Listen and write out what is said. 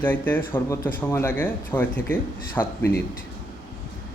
যাইতে সর্বোচ্চ সময় লাগে 6 থেকে 7 মিনিট।